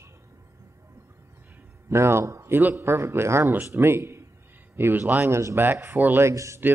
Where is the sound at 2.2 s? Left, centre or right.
Right.